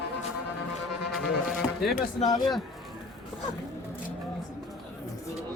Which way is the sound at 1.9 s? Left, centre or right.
Left.